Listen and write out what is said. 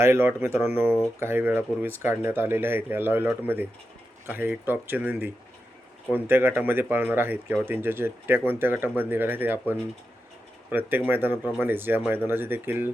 Live lot मित्रांनो काही वेळापूर्वीच काढण्यात आलेले आहेत. या लाईव्ह लॉटमध्ये काही टॉपचे नंदी कोणत्या गटामध्ये पळणार आहेत किंवा त्यांच्या चिठ्ठ्या कोणत्या गटामध्ये निघाल्या आहेत, हे आपण प्रत्येक मैदानाप्रमाणेच या मैदानाचे देखील.